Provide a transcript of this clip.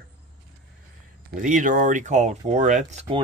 Now, these are already called for. That's going